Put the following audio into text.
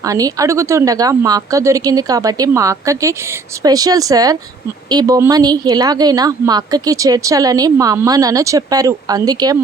అని అడుగుతుండగా, మా అక్క దొరికింది కాబట్టి మా అక్కకి స్పెషల్ సార్, ఈ బొమ్మని ఎలాగైనా మా అక్కకి చేర్చాలని మా అమ్మ నాన్న చెప్పారు, అందుకే.